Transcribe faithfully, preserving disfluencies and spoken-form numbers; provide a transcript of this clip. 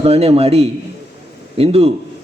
ಸ್ಮರಣೆ ಮಾಡಿ ಇಂದು.